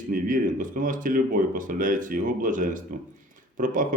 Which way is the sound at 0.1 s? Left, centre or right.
Right.